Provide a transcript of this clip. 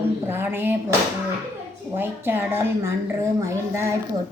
பிரானே போற்றி. வைச்சாடல் நன்று மகிழ்ந்தாய் போற்றி.